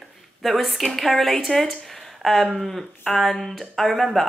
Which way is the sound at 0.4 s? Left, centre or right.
Centre.